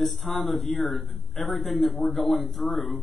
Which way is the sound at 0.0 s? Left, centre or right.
Centre.